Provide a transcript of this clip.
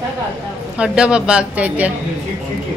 ದೊಡ್ಡ ಬಬ್ಬ ಆಗ್ತೈತೆ.